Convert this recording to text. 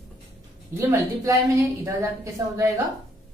ये मल्टीप्लाई में है, इधर जाके कैसा हो जाएगा?